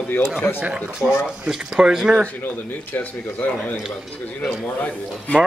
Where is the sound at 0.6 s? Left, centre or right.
Right.